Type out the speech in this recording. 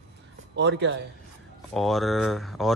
और क्या है? और।